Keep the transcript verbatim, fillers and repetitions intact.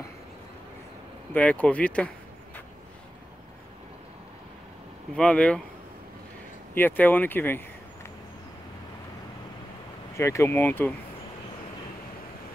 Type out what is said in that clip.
Da Ecovita. Valeu e até o ano que vem. Já que eu monto.